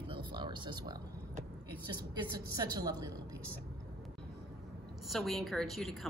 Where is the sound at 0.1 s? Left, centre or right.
Centre.